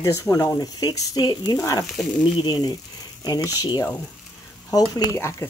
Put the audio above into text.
Just went on and fixed it. You know how to put meat in it in a shell. Hopefully I could.